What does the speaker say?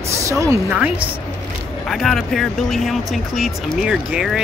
It's so nice. I got a pair of Billy Hamilton cleats, Amir Garrett.